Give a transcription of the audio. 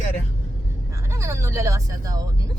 ഞാനങ്ങനെ ഒന്നുമില്ലല്ലോ വാസാക്ക, ഒന്നും.